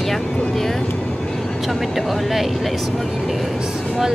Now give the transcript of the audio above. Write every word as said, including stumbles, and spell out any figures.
Yakult dia comel dah, like like small gila. Small.